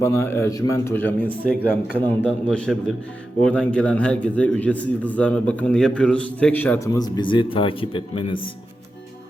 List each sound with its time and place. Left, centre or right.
0.0 s a man's voice: centre